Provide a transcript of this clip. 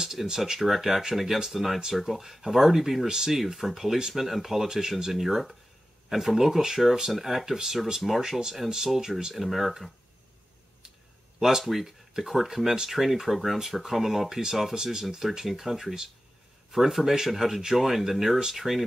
In such direct action against the Ninth Circle have already been received from policemen and politicians in Europe and from local sheriffs and active service marshals and soldiers in America. Last week, the court commenced training programs for common law peace officers in 13 countries. For information how to join the nearest training